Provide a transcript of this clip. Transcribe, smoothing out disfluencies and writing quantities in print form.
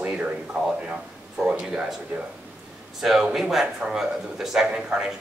Leader, you call it, you know, for what you guys are doing. So we went from the second incarnation.